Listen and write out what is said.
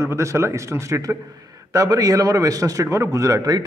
ପ୍ରଦେଶ ହେଲା ଇଷ୍ଟର୍ନ ଷ୍ଟେଟ୍ରେ। ତାପରେ ଇଏ ହେଲା ମୋର ୱେଷ୍ଟର୍ଣ୍ଣ ଷ୍ଟେଟ୍, ମୋର ଗୁଜୁରାଟ, ରାଇଟ୍।